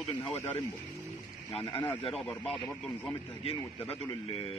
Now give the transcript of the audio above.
ان هو ده rainbow، يعني أنا زارعه جار بعض برضه نظام التهجين والتبادل.